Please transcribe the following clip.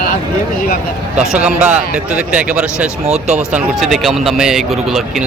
দর্শক, আমরা দেখতে দেখতে একেবারে শেষ মুহূর্তে অবস্থান করছি। দেখি কেমন দামে এই গরুগুলো কিনলেন।